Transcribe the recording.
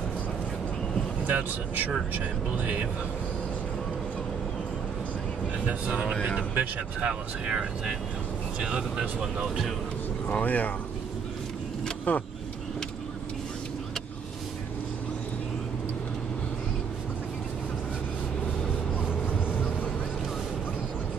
That's a church, I believe. And this is going to be the bishop's house here, I think. See, look at this one, though, too. Oh, yeah. Huh.